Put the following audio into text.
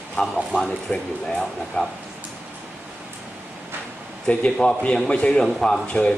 ทำออกมาในเทรนด์อยู่แล้วนะครับ เศรษฐกิจพอเพียงไม่ใช่เรื่องความเชย